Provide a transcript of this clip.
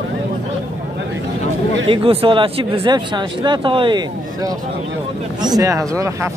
این گوسالچی بزرگ چند شده تایی؟ 3700.